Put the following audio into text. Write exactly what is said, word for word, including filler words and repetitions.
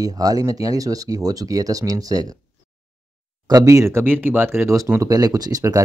हाल ही में तियालीस वर्ष की हो चुकी है तस्मीन शेख। कबीर कबीर की बात करें दोस्तों तो पहले कुछ इस प्रकार।